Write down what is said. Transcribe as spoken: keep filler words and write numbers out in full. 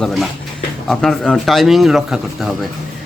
যাবে না, আপনার টাইমিং রক্ষা করতে হবে।